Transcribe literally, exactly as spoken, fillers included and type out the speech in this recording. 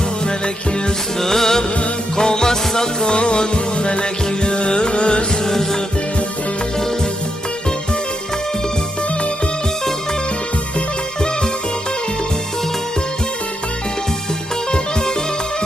Melek yüzlüm, kovma sakın melek yüzlüm.